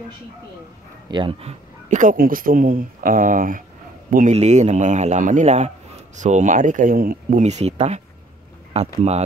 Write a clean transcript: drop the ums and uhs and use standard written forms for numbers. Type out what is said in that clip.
Yan. Ikaw kung gusto mong bumili ng mga halaman nila, so maaari kayong bumisita at